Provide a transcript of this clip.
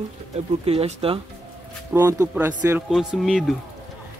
É porque já está pronto para ser consumido.